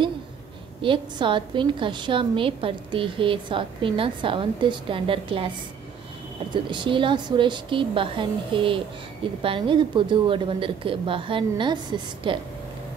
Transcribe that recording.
Egg சாத்வின் கஷா மே பர்த்தி ஹே. சாத்வினா 7th standard class. அடுத்தது ஷீலா சுரேஷ் கி பஹன் ஹே. இது பாருங்கள், இது புது வேர்டு வந்திருக்கு. பஹன்னா சிஸ்டர்.